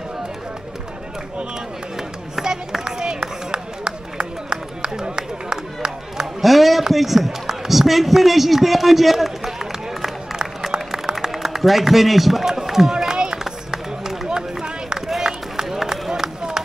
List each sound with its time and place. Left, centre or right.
2.4 s run: right
5.0 s a sound: right
6.4 s chop: centre
6.9 s run: centre
7.2 s a sound: centre
10.6 s a sound: centre
11.1 s a man's voice: centre
12.6 s run: centre
13.1 s run: right